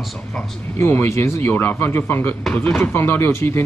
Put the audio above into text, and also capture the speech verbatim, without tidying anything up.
手放手。因为我们以前是有啦，放就放个，可是就放到六七天。